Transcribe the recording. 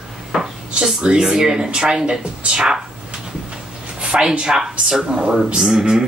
It's just easier than trying to fine chop certain herbs.